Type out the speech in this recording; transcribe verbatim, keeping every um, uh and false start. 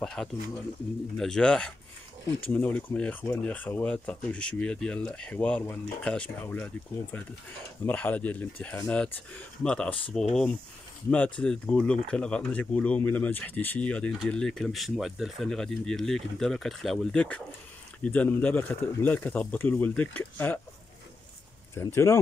فرحة النجاح. ونتمنى لكم يا اخوان يا اخوات تعطيو شي شوية ديال الحوار والنقاش مع أولادكم في هذه المرحلة ديال الامتحانات. ما تعصبوهم، ما تقول لهم كان تقول لهم الا ما نجحتيش غادي ندير لك، الا مشيتي المعدل الفلاني غادي ندير لك. من دابا كتخلع ولدك، إذا من دابا كت... ولاد كتهبط له لولدك أه. فهمتونا؟